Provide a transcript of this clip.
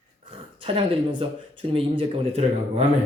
찬양 드리면서 주님의 임재 가운데 들어가고. 아멘.